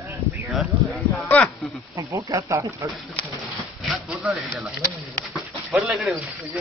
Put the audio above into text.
ಬರ್ಲ ಕಡೆ.